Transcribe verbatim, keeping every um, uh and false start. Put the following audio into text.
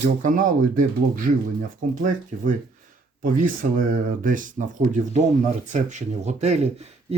Радіоканалу йде блок живлення в комплекті. Ви повісили десь на вході в дом, на рецепшені в готелі. І